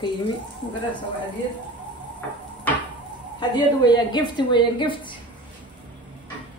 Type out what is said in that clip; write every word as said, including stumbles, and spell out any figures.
Ka yimi, magaranaysa, waa hadiyad, hadiyad weeyaan, gift weeyaan, gift.